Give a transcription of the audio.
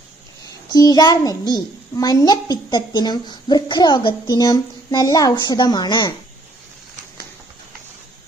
കീഴാർനെല്ലി മഞ്ഞപ്പിത്തത്തിനും വൃക്കരോഗത്തിനും നല്ല ഔഷധമാണ്.